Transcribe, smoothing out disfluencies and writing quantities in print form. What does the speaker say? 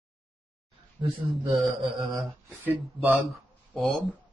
This is the Fitbug Orb.